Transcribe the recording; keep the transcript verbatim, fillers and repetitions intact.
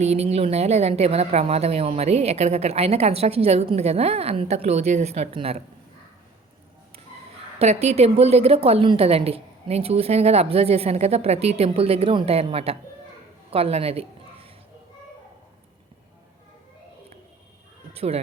క్లీనింగ్లు ఉన్నాయా లేదంటే ఏమైనా ప్రమాదం ఏమో మరి. ఎక్కడికక్కడ అయినా కన్స్ట్రక్షన్ జరుగుతుంది కదా, అంతా క్లోజ్ చేసేసినట్టున్నారు. ప్రతి టెంపుల్ దగ్గర కొలను ఉంటుందండి. నేను చూశాను కదా, అబ్జర్వ్ చేశాను కదా, ప్రతి టెంపుల్ దగ్గర ఉంటాయన్నమాట కొలను అనేది. చూడండి.